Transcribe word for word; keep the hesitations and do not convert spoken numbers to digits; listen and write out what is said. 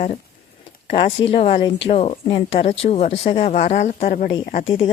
కాశీలో వాళ్ళ ఇంట్లో నేను తరచూ వరుసగా వారాల తరబడి అతిథిగా.